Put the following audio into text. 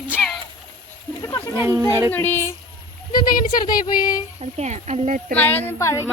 ഇതെന്തെങ്കിലും ചെറുതായി പോയേ? അല്ല, എത്ര.